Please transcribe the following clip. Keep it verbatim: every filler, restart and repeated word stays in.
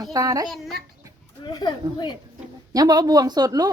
ตาได้ ยังบอกว่าบ่วงสดลูก.